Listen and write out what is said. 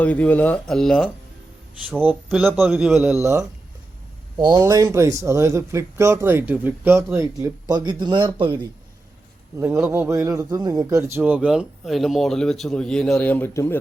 പകുതി വില അല്ല, ഷോപ്പിലെ പകുതി വില അല്ല, ഓൺലൈൻ പ്രൈസ്, അതായത് ഫ്ലിപ്കാർട്ട് റേറ്റിൽ പകുതി, നേർ പകുതി. നിങ്ങളുടെ മൊബൈലെടുത്ത് നിങ്ങൾക്ക് അടിച്ചു പോകാൻ അതിന്റെ മോഡൽ വെച്ച് നോക്കി കഴിഞ്ഞാൽ അറിയാൻ പറ്റും.